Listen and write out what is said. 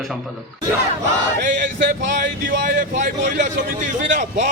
সম্পাদক। এই SFI, DYFI, মহিলা সমিতি জিন্দাবাদ।